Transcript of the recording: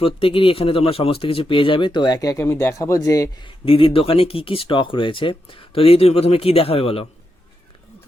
প্রত্যেকেরই এখানে তোমরা সমস্ত কিছু পেয়ে যাবে। তো একে একে আমি দেখাবো যে দিদির দোকানে কি কি স্টক রয়েছে। তো দিদি, তুমি প্রথমে কি দেখাবে বলো?